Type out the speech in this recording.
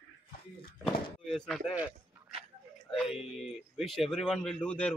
చేసినట్టే I wish everyone will do their.